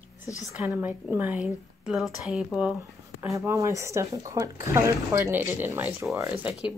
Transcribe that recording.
This is just kind of my little table. I have all my stuff color coordinated in my drawers. I keep